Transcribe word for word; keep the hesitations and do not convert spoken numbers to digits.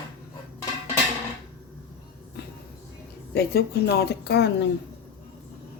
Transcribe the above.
ใส่ซุปคนอร์สักก้อนหนึ่ง